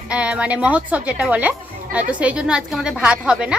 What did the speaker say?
মানে মহোৎসব যেটা বলে, তো সেই জন্য আজকে আমাদের ভাত হবে না।